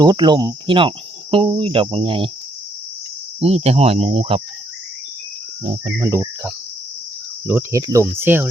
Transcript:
ดุดลมพี่น้อง อุ้ย ดอกบางใหญ่ นี่แต่ฮอยหมูครับ หมูเพิ่นมาดุดครับ ดุดเห็ดลมแซว